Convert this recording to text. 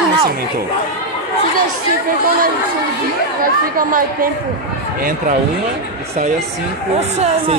Como assim aumentou? Se fica mais tempo. Entra uma e sai às 5, Eu sei, 6.